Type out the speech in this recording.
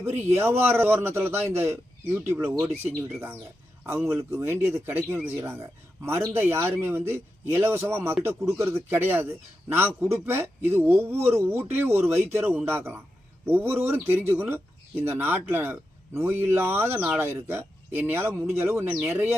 பேர் வியாபார தோரணத்தில் தான் இந்த யூடியூப்பில் ஓடி செஞ்சுக்கிட்டு இருக்காங்க. அவங்களுக்கு வேண்டியது கிடைக்கிறது செய்கிறாங்க. மருந்தை யாருமே வந்து இலவசமாக மக்கள்கிட்ட கொடுக்கறது கிடையாது. நான் கொடுப்பேன். இது ஒவ்வொரு வீட்லேயும் ஒரு வைத்தியரை உண்டாக்கலாம். ஒவ்வொருவரும் தெரிஞ்சுக்கணும். இந்த நாட்டில் நோய் இல்லாத நாடாக இருக்க என்னால் முடிஞ்ச அளவு இன்னும் நிறைய.